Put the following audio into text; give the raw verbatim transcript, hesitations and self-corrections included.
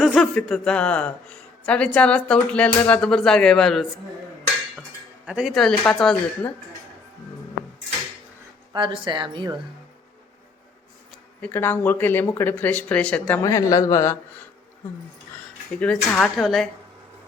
झोपेतच. हा, साडेचार वाजता उठल्याला रातभर जागा आहे माणूस. आता किती वाजले? पाच वाजलेत ना. हम्म. पारूस आहे आम्ही हो. इकडं आंघोळ केले, मुकडे फ्रेश फ्रेश आहेत, त्यामुळे ह्यांनाच बघा. इकडे चहा ठेवलाय.